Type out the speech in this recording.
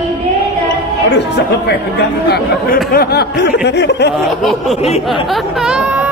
Aduh, salah pegang. Aduh.